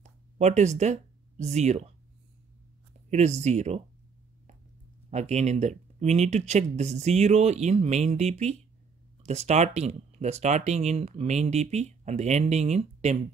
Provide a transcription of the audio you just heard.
What is the 0? It is 0. Again, in the we need to check the 0 in main DP, the starting in main DP and the ending in temp.